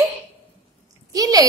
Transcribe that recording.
Giling.